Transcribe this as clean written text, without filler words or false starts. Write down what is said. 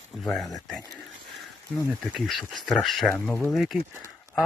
Велетень. Ну, не такий, щоб страшенно великий.